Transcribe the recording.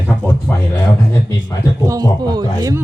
ครับหมดไฟแล้วนะแอดมินมาจากกกอกมาไกล องค์ปู่ยิ้ม